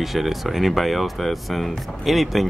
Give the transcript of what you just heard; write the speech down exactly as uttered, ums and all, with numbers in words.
Appreciate it. So anybody else that sends anything.